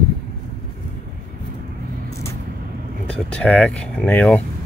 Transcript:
It's a tack nail.